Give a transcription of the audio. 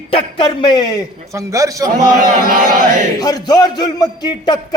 टक्कर में संघर्ष हमारा नारा है. हर जोर जुल्म की टक्कर.